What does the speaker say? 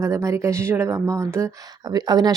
அதே மாதிரி கஷிஷோட அம்மா வந்து அவினாஷ்.